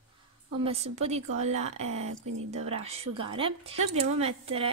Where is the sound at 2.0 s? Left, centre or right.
Right.